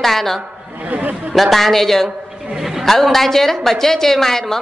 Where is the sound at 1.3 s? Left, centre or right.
Centre.